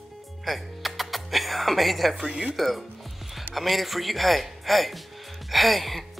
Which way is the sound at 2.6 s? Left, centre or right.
Centre.